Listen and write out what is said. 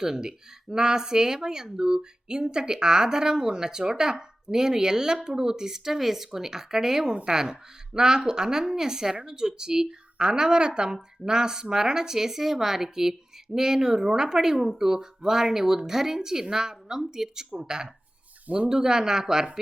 నా సేవయందు ఇంతటి ఆదరం ఉన్న చోట నేను ఎల్లప్పుడూ తిష్ట వేసుకుని అక్కడే ఉంటాను. నాకు అనన్య శరణుజొచ్చి అనవరతం నా స్మరణ చేసేవారికి నేను రుణపడి ఉంటూ వారిని ఉద్ధరించి నా రుణం తీర్చుకుంటాను. ముందుగా నాకు.